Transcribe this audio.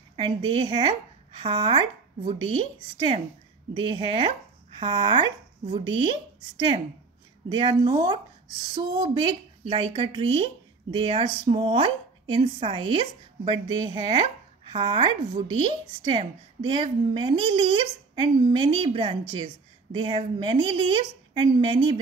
And they have hard woody stem. They have hard woody stem. They are not so big like a tree. They are small in size, but they have hard woody stem. They have many leaves and many branches. They have many leaves and many